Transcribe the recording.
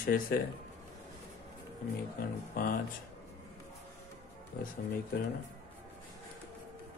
6 से समीकरण 5 और समीकरण।